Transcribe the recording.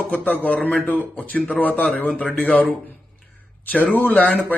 కొత్త గవర్నమెంట్ వచ్చిన తర్వాత రేవంత్ రెడ్డి గారు చెరువు ల్యాండ్.